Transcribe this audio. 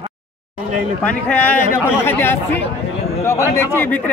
পানি খেয়ে যখন খাইতে আসছি তখন দেখছি ভিতরে।